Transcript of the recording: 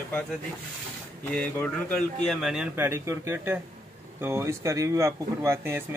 पास है जी ये golden colour की है मैनियन पेडिक्योर किट है, तो इसका रिव्यू आपको करवाते हैं। इसमें।